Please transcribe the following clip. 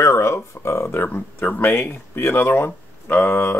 Aware of. There may be another one.